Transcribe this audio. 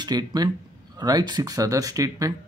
Statement, write 6 other statement.